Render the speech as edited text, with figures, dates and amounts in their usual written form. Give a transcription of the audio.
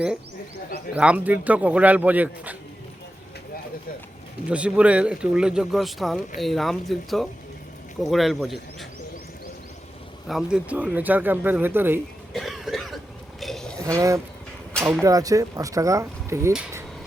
Ramtirtha crocodile project, যশীপুরের একটি উল্লেখযোগ্য স্থান এই Ramtirtha crocodile project. Ramtirtha nature ক্যাম্পের ভেতরেই এখানে কাউন্টার আছে, 5 টাকা টিকিট।